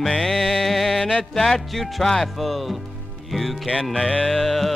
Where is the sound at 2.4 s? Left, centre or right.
Centre.